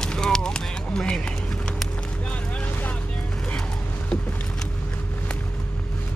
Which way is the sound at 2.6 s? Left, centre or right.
Left.